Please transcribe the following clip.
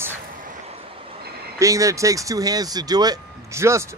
Being that it takes two hands to do it, just